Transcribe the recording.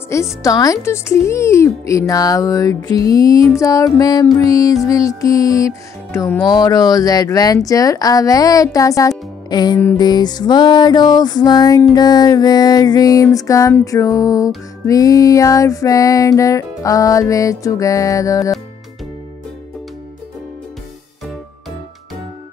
It's time to sleep. In our dreams, our memories will keep. Tomorrow's adventure awaits us. In this world of wonder where dreams come true, we are friends always together.